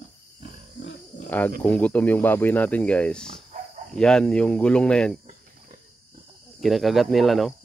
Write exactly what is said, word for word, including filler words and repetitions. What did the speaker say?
Uh, kung gutom yung baboy natin guys, yan yung gulong na yan, kinakagat nila, no?